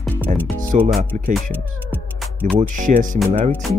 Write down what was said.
and solar applications. They both share similarity